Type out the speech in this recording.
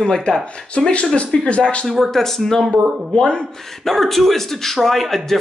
Like that. So make sure the speakers actually work. That's number one. Number two is to try a different